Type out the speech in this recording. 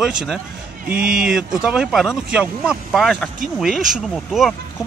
Noite, né? E eu tava reparando que alguma parte aqui no eixo do motor